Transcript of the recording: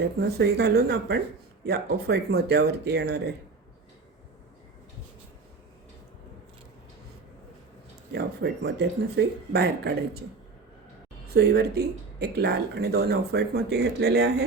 त्यातनं सुई घालून आपण या ऑफ व्हाईट मोत्यावरती येणार आहे. या ऑफ व्हाईट मोत्यातनं सुई बाहेर काढायची. सुईवरती एक लाल आणि दोन ऑफ व्हाईट मोती घेतलेले आहेत.